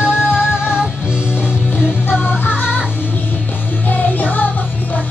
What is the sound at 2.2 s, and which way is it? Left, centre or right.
Music, left.